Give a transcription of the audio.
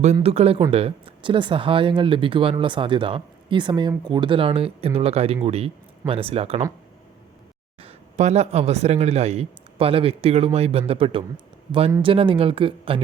ബന്ധുക്കളെ കൊണ്ട് ചില സഹായങ്ങൾ ലഭിക്കുവാനുള്ള സാധ്യത ഈ സമയം കൂടുതലാണ് എന്നുള്ള കാര്യം കൂടി മനസ്സിലാക്കണം. പല അവസരങ്ങളിലായി പല വ്യക്തികളുമായി ബന്ധപ്പെട്ടും വഞ്ചന നിങ്ങൾക്ക്.